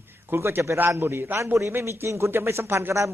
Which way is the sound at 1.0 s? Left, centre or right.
Right.